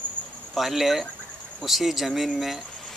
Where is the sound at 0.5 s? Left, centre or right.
Centre.